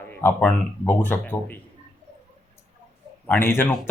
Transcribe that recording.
आपण बघू शकतो. आणि इथे नुकतं.